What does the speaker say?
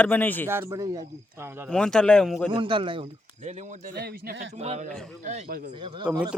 બની છે. દાળ બનાવી આજે. મોહનથાળ લાવ્યો મૂકો. મોહનથાળ લાવ્યો. તો મિત્રો.